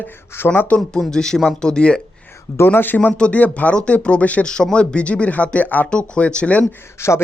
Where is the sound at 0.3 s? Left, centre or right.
Left.